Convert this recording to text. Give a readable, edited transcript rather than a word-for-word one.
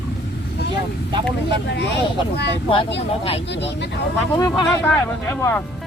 จับเอาลูกกันเดี๋ยวกันไปปล่อยต้องเราถ่ายอยู่ ข่อยบ่มีความตายบ่เสียบ่